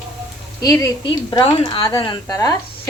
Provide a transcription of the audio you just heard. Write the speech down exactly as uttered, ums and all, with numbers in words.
ಈ ರೀತಿ ಬ್ರೌನ್ ಆದ ನಂತರ.